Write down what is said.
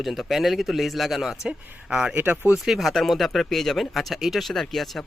পর্যন্ত প্যানেল কিন্তু লেজ লাগানো আছে। আর এটা ফুল স্লিভ হাতার মধ্যে আপনারা পেয়ে যাবেন। আচ্ছা, এটার সাথে আর কি আছে?